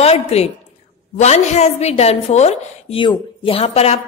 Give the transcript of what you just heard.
Third grade, one has been done for you. यहाँ पर आप।